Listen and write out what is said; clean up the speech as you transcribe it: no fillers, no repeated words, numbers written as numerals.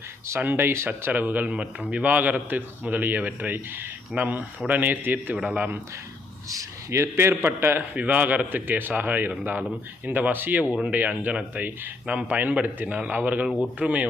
சண்டை சச்சரவுகள் மற்றும் விவாகரத்து முதலியவற்றை நம் உடனே தீர்த்து விடலாம். எப்பேற்பட்ட விவாகரத்து கேஸாக இருந்தாலும் இந்த வசிய உருண்டை அஞ்சனத்தை நாம் பயன்படுத்தினால் அவர்கள் ஒற்றுமை.